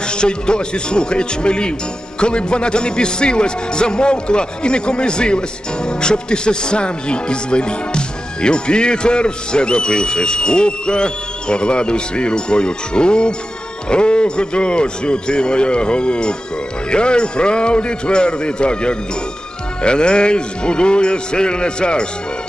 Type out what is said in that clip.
Що й досі слухає чмелів. Коли б вона та не бісилась, замовкла і не комизилась, щоб ти все сам їй ізвелів. Юпітер, все допивши з кубка, погладив свій рукою чуб. Ох, дочу ти моя голубко, я й вправді твердий так, як дуб. Еней збудує сильне царство.